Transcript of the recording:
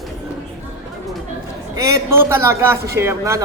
Ito talaga si Shernan.